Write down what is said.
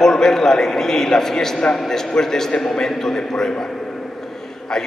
Volver la alegría y la fiesta después de este momento de prueba.